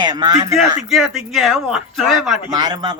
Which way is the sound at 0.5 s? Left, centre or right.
Centre.